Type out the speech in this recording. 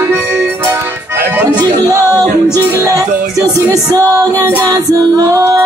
And gigolo and gigolette, still sing a song and dance along.